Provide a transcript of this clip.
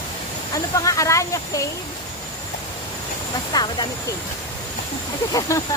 Ano pa nga, Araña Cave? Basta, madami cave.